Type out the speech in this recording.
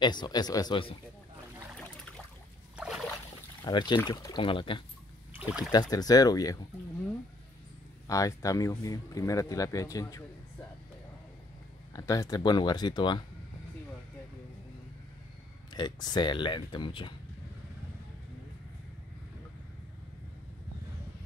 Eso, eso, eso, eso. A ver, Chencho, póngalo acá. Te quitaste el cero, viejo. Ahí está, amigos, miren, primera tilapia de Chencho. Entonces este es buen lugarcito, ¿va? Excelente, mucho.